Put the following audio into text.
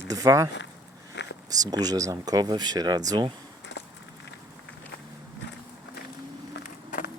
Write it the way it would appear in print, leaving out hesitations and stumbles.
2. Wzgórze Zamkowe w Sieradzu.